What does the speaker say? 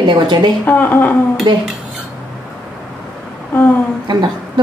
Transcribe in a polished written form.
കൊച്ചേ, ദേ. കണ്ടോ? ഇത്.